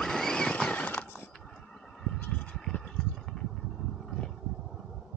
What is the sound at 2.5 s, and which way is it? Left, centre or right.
Vehicle, centre.